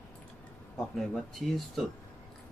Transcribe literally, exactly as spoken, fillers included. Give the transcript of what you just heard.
บอกเลยว่าที่สุด